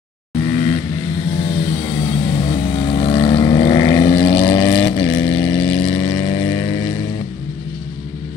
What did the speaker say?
(no speech)